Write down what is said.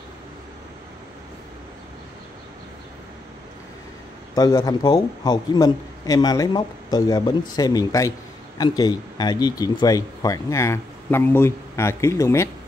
Từ thành phố Hồ Chí Minh, em lấy mốc từ bến xe miền Tây, anh chị di chuyển về khoảng 50 km.